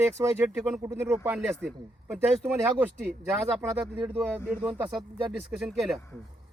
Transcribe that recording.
XYZ ठिकाण कुठून तरी रोपं आणली असतील, पण त्यावेळेस तुम्हाला ह्या गोष्टी ज्या आज आपण आता 1.5-2 तासात ज्या डिस्कशन केल्या.